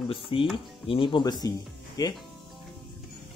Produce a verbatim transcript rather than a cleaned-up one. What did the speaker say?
Besi, ini pun besi. Okey.